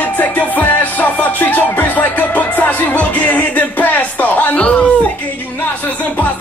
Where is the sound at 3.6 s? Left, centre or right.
Left.